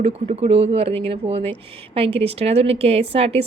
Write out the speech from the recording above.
കുടു കുടു കുടു എന്ന് പറഞ്ഞിങ്ങനെ പോകുന്നത് ഭയങ്കര ഇഷ്ടമാണ്. അതുപോലെ KSRTC.